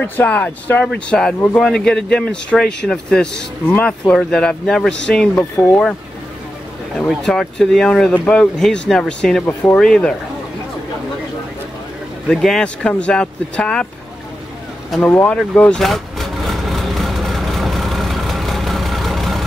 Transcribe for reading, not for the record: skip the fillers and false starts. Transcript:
Starboard side, we're going to get a demonstration of this muffler that I've never seen before. And we talked to the owner of the boat, and he's never seen it before either. The gas comes out the top and the water goes out.